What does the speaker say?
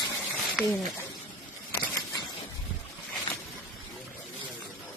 ചെയ്യുന്നത്.